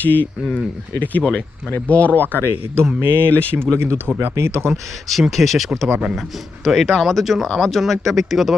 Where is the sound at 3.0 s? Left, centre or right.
Right.